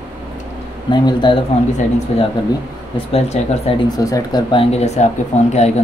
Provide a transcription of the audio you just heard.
नहीं मिलता है तो फ़ोन की सेटिंग्स पे जाकर भी spell checker settings को सेट कर पाएंगे। जैसे आपके फ़ोन के आइकन।